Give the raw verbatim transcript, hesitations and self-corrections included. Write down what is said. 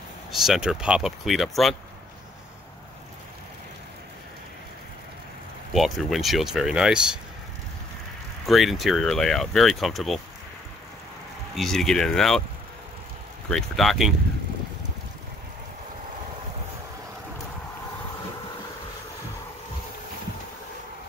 Center pop-up cleat up front. Walk-through windshield's very nice. Great interior layout, very comfortable. Easy to get in and out. Great for docking.